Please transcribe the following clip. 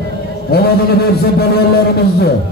Omadini bersin polvonlarimizni.